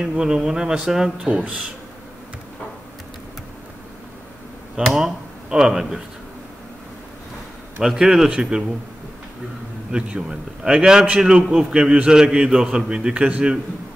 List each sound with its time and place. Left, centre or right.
0.0 s a man's voice: centre
1.3 s speech: right
4.9 s speech: centre
7.8 s a man's voice: centre
9.8 s a man's voice: centre